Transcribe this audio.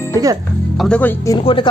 ठीक है। अब देखो इनको निकाल।